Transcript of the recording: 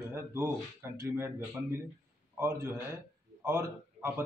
जो है 2 country made weapon मिले और जो है और।